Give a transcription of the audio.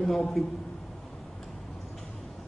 មកពី។